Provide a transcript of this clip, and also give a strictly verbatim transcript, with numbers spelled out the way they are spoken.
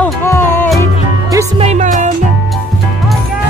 Oh, hi! Here's my mom.